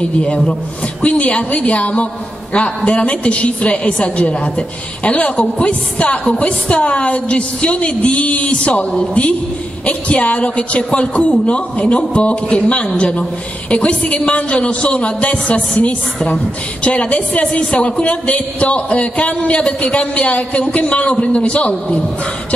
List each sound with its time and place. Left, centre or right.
1.0 s a man's voice: left